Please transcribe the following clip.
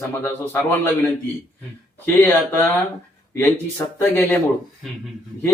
समाज असो, सर्वांना विनंती आहे. हे आता यांची सत्ता गेल्यामुळं हे.